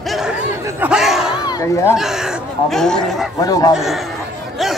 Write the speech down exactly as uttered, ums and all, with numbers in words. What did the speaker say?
ڪئي آهي. ها، وڏو ڀاءُ.